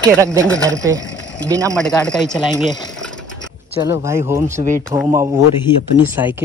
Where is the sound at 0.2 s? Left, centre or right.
Centre.